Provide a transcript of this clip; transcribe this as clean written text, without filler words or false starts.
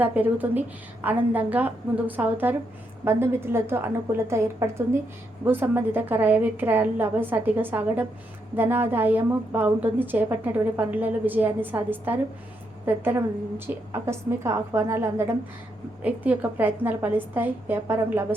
పెరుగుతుంది. ఆనందంగా ముందుకు సాగుతారు. బంధుమిత్రులతో అనుకూలత ఏర్పడుతుంది. భూ సంబంధిత క్రయ విక్రయాలు లాభసాటిగా సాగడం, ధనాదాయము బాగుంటుంది. చేపట్టినటువంటి పనులలో విజయాన్ని సాధిస్తారు. పెత్తనం నుంచి ఆకస్మిక ఆహ్వానాలు అందడం, వ్యక్తి యొక్క ప్రయత్నాలు ఫలిస్తాయి. వ్యాపారం లాభ.